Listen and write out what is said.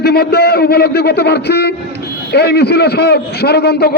ইতিমধ্যে উপলব্ধি করতে পারছি এই মিছিলে সব ষড়যন্ত্র।